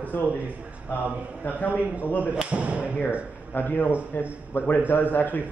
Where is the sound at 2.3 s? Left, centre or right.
Right.